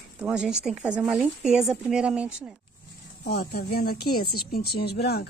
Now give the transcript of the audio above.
Então, a gente tem que fazer uma limpeza primeiramente nela. Ó, tá vendo aqui esses pintinhos brancos?